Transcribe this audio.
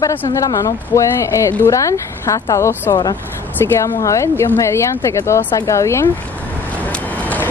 Operación de la mano puede durar hasta 2 horas. Así que vamos a ver, Dios mediante, que todo salga bien.